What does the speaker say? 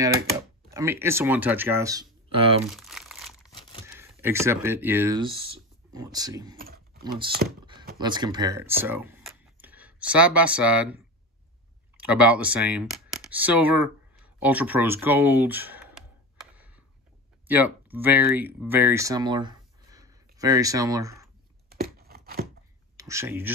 At it, I mean, it's a one-touch, guys. Except it is, let's see, let's compare it. So side by side, about the same. Silver, Ultra Pro's gold. Yep, very, very similar. Very similar. You just